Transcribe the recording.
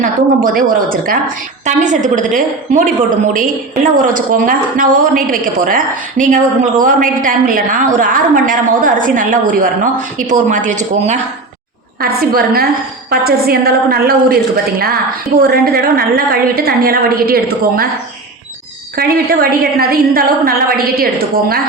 நான் தூங்கும் போதே ஊற வச்சுருக்கேன். தண்ணி சேர்த்து கொடுத்துட்டு மூடி போட்டு மூடி நல்லா ஊற வச்சுக்கோங்க. நான் ஓவர் நைட் வைக்க போகிறேன். நீங்கள் உங்களுக்கு over night time இல்லைன்னா ஒரு 6 மணி நேரமாவது அரிசி நல்லா ஊறி வரணும். இப்போ ஒரு மாற்றி வச்சுக்கோங்க. அரிசி பாருங்கள், பச்சரிசி எந்த அளவுக்கு நல்லா ஊறி இருக்குது பார்த்தீங்களா? இப்போ ஒரு 2 தடவை நல்லா கழுவிட்டு தண்ணியெல்லாம் வடிகட்டி எடுத்துக்கோங்க. கழுவிட்டு வடிகட்டினது இந்த அளவுக்கு நல்லா வடிகட்டி எடுத்துக்கோங்க.